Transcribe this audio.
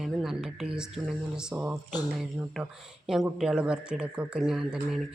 നല്ല ടേസ്റ്റ് ഉണ്ടായിരുന്നു, നല്ല സോഫ്റ്റ് ഉണ്ടായിരുന്നു കേട്ടോ. ഞാൻ കുട്ടികളുടെ ബർത്ത്ഡേക്കൊക്കെ ഞാൻ തന്നെയാണ്.